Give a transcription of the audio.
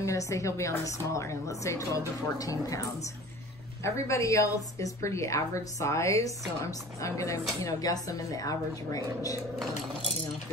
I'm gonna say he'll be on the smaller end. Let's say 12 to 14 pounds. Everybody else is pretty average size, so I'm gonna, you know, guess them in the average range. You know,